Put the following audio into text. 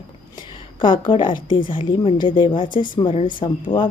काकड आरती झाली म्हणजे देवाचे स्मरण संपवावे.